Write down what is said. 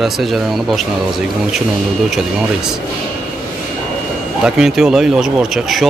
Migratsiya jarayoni boshlanadi hozir, 23:00 da uchadigan reys. Dokumenti yo'qlar iloji boricha.